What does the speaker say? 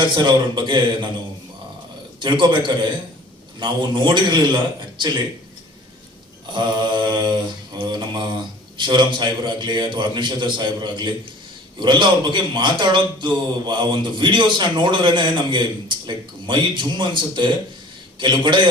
Sir ಅವರ ಬಗ್ಗೆ ನಾನು ತಿಳ್ಕೊಬೇಕಾದ್ರೆ ನಾವು ನೋಡಿರ್ಲಿಲ್ಲ ಆಕ್ಚುಲಿ. ನಮ್ಮ ಶಿವರಾಮ್ ಸಾಹೇಬರಾಗ್ಲಿ ಅಥವಾ ಅಗ್ನಿಶೇಖರ್ ಸಾಹೇಬರಾಗ್ಲಿ, ಇವರೆಲ್ಲ ಅವ್ರ ಬಗ್ಗೆ ಮಾತಾಡೋದು, ಆ ಒಂದು ವಿಡಿಯೋಸ್ನ ನೋಡಿದ್ರೇನೆ ನಮ್ಗೆ ಲೈಕ್ my ಜುಮ್ ಅನ್ಸುತ್ತೆ ಕೆಲವು ಕಡೆ.